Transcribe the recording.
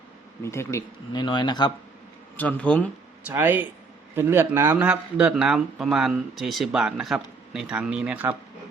มีเทคนิคน้อยๆนะครับ ส่วนผมใช้เป็นเลือดน้ำนะครับ เลือดน้ำประมาณ 40 บาทนะครับ ในทางนี้นะครับ